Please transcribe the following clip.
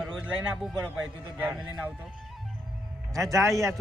રોજ લઈને આવવું પડે ભાઈ, તું તો ઘેર મેલીને આવતો. હા, જા યાર.